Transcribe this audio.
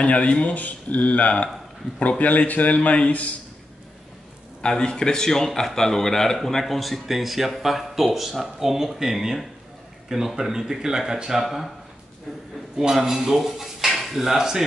Añadimos la propia leche del maíz a discreción hasta lograr una consistencia pastosa, homogénea, que nos permite que la cachapa, cuando la